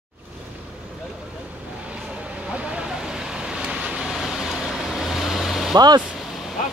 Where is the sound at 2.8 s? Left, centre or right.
Centre.